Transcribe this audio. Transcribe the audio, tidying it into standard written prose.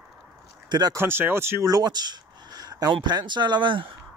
Det der konservative lort. Er hun panser, eller hvad?